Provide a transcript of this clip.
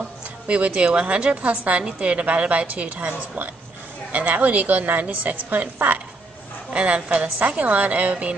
we would do 100 plus 93 divided by 2 times 1, and that would equal 96.5. And then for the second one, it would be